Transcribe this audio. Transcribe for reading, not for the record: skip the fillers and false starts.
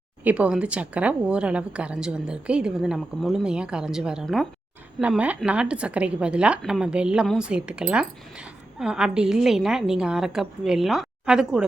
இப்போ வந்து சர்க்கரை ஓரளவு கரைஞ்சி வந்திருக்கு. இது வந்து நமக்கு முழுமையாக கரைஞ்சி வரணும். நம்ம நாட்டு சர்க்கரைக்கு பதிலாக நம்ம வெல்லமும் சேர்த்துக்கலாம். அப்படி இல்லைன்னா நீங்கள் அரை கப் வெல்லம், அது கூட.